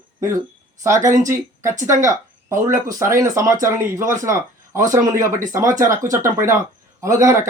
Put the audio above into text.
మీరు సహకరించి ఖచ్చితంగా పౌరులకు సరైన సమాచారాన్ని ఇవ్వవలసిన అవసరం ఉంది. కాబట్టి సమాచార హక్కు చట్టం పైన అవగాహన.